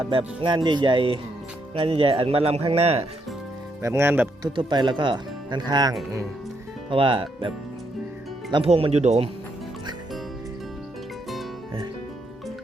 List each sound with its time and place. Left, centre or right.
0.0 s speech: right
3.8 s speech: centre
8.5 s speech: right